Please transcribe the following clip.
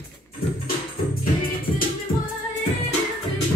Can you tell me what it is?